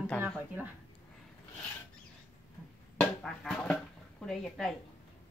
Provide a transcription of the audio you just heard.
ตำ ข่อยทีละ ปลาขาว ผู้ใดอยากได้